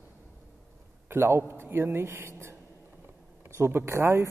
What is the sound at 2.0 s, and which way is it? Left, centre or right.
Speech, right.